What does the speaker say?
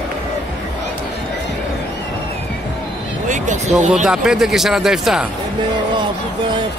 Το 85 και 47.